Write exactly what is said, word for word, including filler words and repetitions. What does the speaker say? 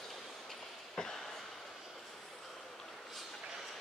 (no speech)